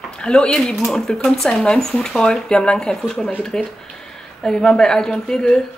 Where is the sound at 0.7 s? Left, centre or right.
Centre.